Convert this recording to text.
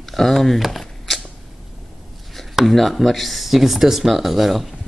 Not much. You can still smell it a little.